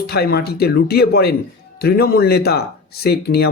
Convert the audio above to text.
অবস্থায় মাটিতে লুটিয়ে পড়েন তৃণমূল নেতা শেখ।